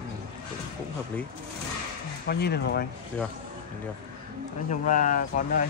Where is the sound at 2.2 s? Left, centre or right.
Left.